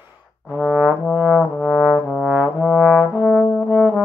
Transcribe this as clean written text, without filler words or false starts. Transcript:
(no speech)